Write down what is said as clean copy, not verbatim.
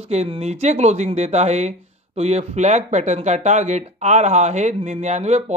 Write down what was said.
उसके नीचे क्लोजिंग देता है तो ये फ्लैग पैटर्न का टारगेट आ रहा है 99.